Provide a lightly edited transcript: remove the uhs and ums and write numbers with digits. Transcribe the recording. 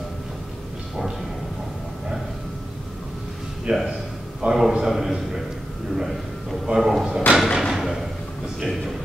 Is 14 over 21, right? Yes, 5 over 7 is greater. You're right. So 5 over 7 is the scapegoat.